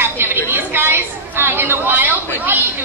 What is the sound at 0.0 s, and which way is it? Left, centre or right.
Chatter, right.